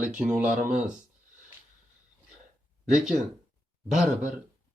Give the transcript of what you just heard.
Kinolarimiz. Lekin baribir.